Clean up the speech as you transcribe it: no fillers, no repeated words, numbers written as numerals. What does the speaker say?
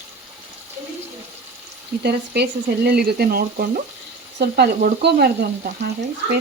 ಈ ಥರ ಸ್ಪೇಸಸ್ ಎಲ್ಲೆಲ್ಲಿರುತ್ತೆ ನೋಡಿಕೊಂಡು ಸ್ವಲ್ಪ ಅದು ಒಡ್ಕೋಬಾರ್ದು ಅಂತ, ಹಾಗಾಗಿ ಸ್ಪೇಸ್.